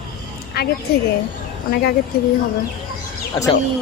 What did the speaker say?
আগের থেকে, অনেক আগের থেকেই হবে। আচ্ছা। মানে।